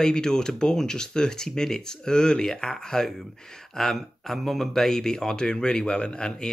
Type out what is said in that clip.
Baby daughter born just 30 minutes earlier at home, and mum and baby are doing really well, and